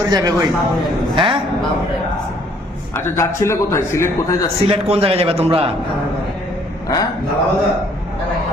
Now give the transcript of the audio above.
যাবে কই? হ্যাঁ। আচ্ছা, যাচ্ছিলে কোথায়? সিলেট কোথায় যাচ্ছিলে? সিলেট কোন জায়গায় যাবে তোমরা? হ্যাঁ।